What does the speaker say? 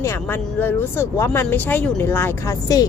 เนี่ยมันเลยรู้สึกว่ามันไม่ใช่อยู่ในลายคลาสสิก